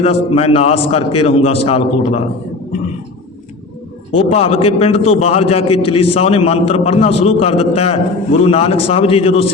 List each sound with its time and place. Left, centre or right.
0.0 s a man's voice: left
4.1 s a man's voice: left